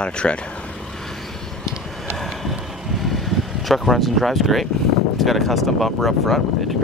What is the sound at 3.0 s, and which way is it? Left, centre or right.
Vehicle, centre.